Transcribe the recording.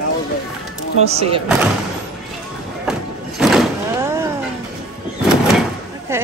We'll see it. Okay.